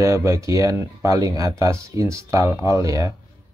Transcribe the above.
Bagian paling atas install all ya.